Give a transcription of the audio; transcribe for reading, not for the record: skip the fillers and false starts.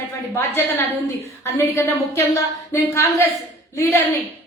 బాధ్యత నాది ఉంది. అన్నిటికన్నా ముఖ్యంగా నేను కాంగ్రెస్ లీడర్ని.